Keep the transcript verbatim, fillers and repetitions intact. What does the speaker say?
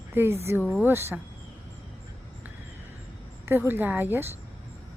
Дейзюша, ти гуляєш?